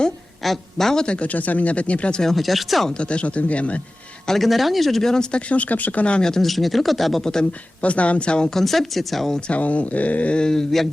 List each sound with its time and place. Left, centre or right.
0.4 s a man's voice: centre
0.9 s speech: left
2.2 s speech: centre
2.9 s speech: left
4.4 s speech: centre
5.1 s speech: centre
5.5 s speech: left
6.1 s a sound: centre
6.4 s speech: centre
7.8 s speech: left
8.4 s speech: centre
9.5 s speech: left
10.3 s a sound: centre